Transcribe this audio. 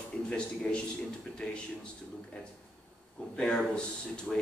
Investigations, interpretations, to look at comparable situations.